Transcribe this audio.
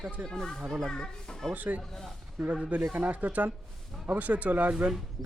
কাছে অনেক ভালো লাগলো। অবশ্যই আপনারা যদি এখানে আসতে চান অবশ্যই চলে আসবেন।